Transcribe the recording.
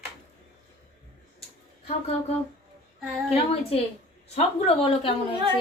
খাও খাও খাও, কিরম হয়েছে? সবগুলো বলো কেমন হয়েছে।